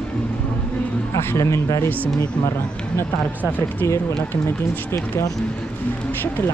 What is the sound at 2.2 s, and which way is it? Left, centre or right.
Speech, left.